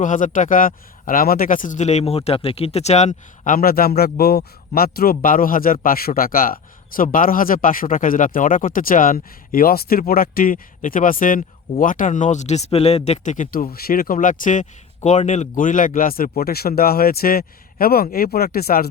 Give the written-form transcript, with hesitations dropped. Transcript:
হাজার টাকা। আর আমাদের কাছে যদি এই মুহূর্তে আপনি কিনতে চান, আমরা দাম রাখবো মাত্র 12,500 টাকা। সো 12,500 টাকা যদি আপনি অর্ডার করতে চান এই অস্থির প্রোডাক্টটি, দেখতে পাচ্ছেন water notch display, দেখতে কিন্তু সেরকম লাগছে। কর্নেল গরিলা গ্লাসের প্রোটেকশন দেওয়া হয়েছে এবং এই প্রোডাক্টটি চার্জ।